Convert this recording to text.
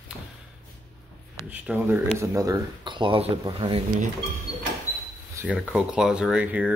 Your stove, there is another closet behind me. So you got a coat closet right here.